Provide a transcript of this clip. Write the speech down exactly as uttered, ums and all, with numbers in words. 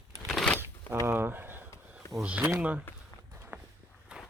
А, ожина.